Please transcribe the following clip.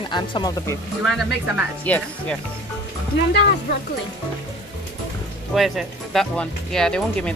And some of the beef. You want to mix and match? Yes, yes. Mom, that has broccoli. Where is it? That one. Yeah, they won't give me.